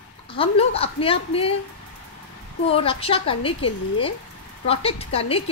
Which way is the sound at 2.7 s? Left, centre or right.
Centre.